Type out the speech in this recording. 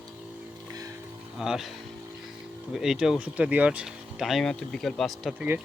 আর তবে এইটা ওষুধটা দেওয়ার টাইম আছে বিকাল 5টা থেকে।